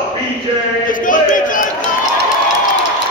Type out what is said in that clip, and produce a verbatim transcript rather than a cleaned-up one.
B J. Let's go, B J!